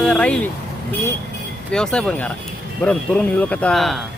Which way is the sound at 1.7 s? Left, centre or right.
Centre.